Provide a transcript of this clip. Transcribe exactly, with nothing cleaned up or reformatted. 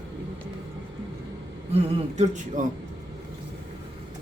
이것도 응, 응, 그렇지. 어.